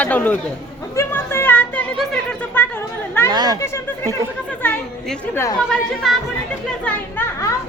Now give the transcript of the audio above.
पाठवलं होतं. मग ते म्हणतोय त्यांनी दुसरीकडचं पाठवलं. मला लाईव्ह नाही. लोकेशन दुसरीकडचं कसं जाईल? तेच ना. मोबाईल जिथं आपण आहे तिथलं जाईल ना हा?